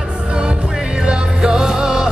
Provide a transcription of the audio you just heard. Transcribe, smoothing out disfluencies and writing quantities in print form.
The way love goes.